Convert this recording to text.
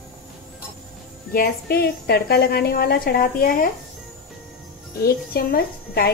Gas पे एक तड़का लगाने वाला चढ़ा दिया है। 1 चम्मच गाय।